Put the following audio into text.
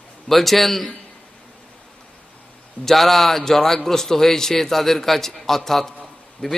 বলছেন যারা জরাগ্রস্ত হয়েছে তাদের কাছে, অর্থাৎ বিভিন্ন।